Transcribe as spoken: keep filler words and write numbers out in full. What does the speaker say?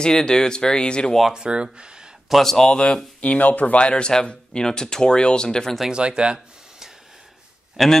To do. It's very easy to walk through. Plus, all the email providers have, you know, tutorials and different things like that. And then